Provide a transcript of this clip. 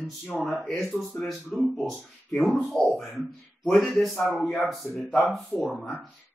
Menciona estos tres grupos que un joven puede desarrollarse de tal forma.